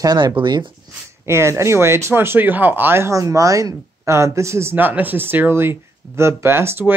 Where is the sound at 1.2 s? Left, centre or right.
Right.